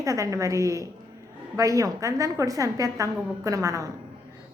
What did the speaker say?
కదండి మరి భయం. కానీ దాన్ని కొట్టి చంపేస్తాం బుక్కును మనం.